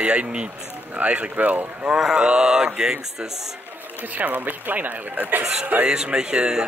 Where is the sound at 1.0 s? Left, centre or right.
Right.